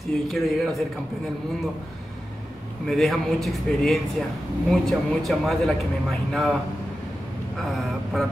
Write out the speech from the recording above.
Si quiero llegar a ser campeón del mundo, me deja mucha experiencia, mucha, mucha más de la que me imaginaba, para.